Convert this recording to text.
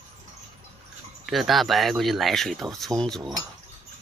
这大白估计奶水都充足。